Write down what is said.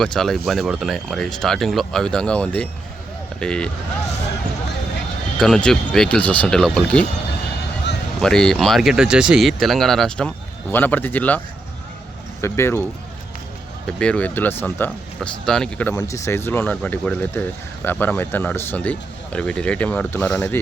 చాలా ఇబ్బంది పడుతున్నాయి. మరి స్టార్టింగ్లో ఆ విధంగా ఉంది. మరి ఇక్కడ నుంచి వెహికల్స్ వస్తుంటాయి లోపలికి. మరి మార్కెట్ వచ్చేసి తెలంగాణ రాష్ట్రం వనపర్తి జిల్లా పెబ్బేరు ఎద్దుల సంత. ప్రస్తుతానికి ఇక్కడ మంచి సైజులో ఉన్నటువంటి కోడలు అయితే వ్యాపారం అయితే నడుస్తుంది. మరి వీటి రేట్ ఏమి అడుగుతున్నారు అనేది.